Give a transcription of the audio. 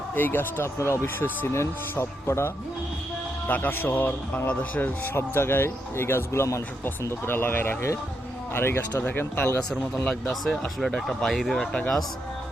এই গাছটা আপনারা অবশ্যই চিনেন, সব কটা ঢাকা শহর, বাংলাদেশের সব জায়গায় এই গাছগুলো মানুষের পছন্দ করে লাগায় রাখে। আর এই গাছটা দেখেন তাল গাছের মতন লাগতেছে, আসলে এটা একটা বাইরের একটা গাছ।